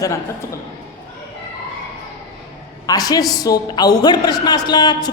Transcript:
जणांचा चुकलं. असे अवघड प्रश्न असला.